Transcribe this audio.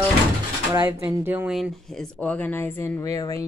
What I've been doing is organizing, rearranging.